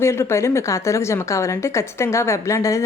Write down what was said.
రూపాయలు మీ ఖాతాలోకి జమ కావాలంటే ఖచ్చితంగా వెబ్లాండ్ అనేది.